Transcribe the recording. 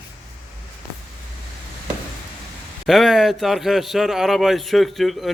Evet arkadaşlar, arabayı söktük.